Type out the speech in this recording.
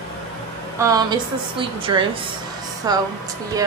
It's a sleep dress. So yeah.